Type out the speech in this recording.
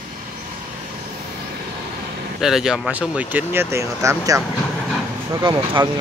Đây là giò mã số 19, giá tiền là 800. Nó có một thân.